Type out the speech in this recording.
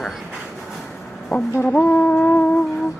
빰빠라밤.